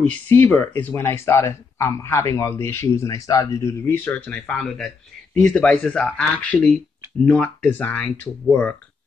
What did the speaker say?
Receiver is when I started having all the issues, and I started to do the research, and I found out that these devices are actually not designed to work.